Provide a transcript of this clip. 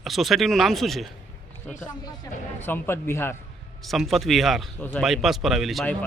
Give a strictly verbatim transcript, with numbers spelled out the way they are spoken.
સોસાયટીનું નામ શું છે? સંપત બિહાર. સંપત વિહાર. સોસાયટી. બાયપાસ પર આવેલી છે. બાયપાસ.